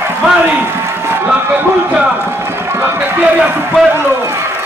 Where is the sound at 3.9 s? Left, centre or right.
Right.